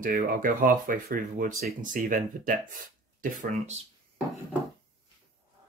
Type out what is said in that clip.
I'll go halfway through the wood so you can see then the depth difference.